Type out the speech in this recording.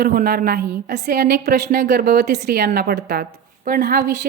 होणार नाही, असे अनेक प्रश्न गर्भवती स्त्रियांना पडतात. पण हा विशेष.